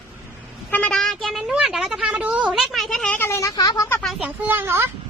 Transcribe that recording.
ธรรมดาเกียร์ manual เดี๋ยวเราจะพามาดูเลขไมล์แท้ๆกันเลยนะคะ พร้อมกับฟังเสียงเครื่องเนาะ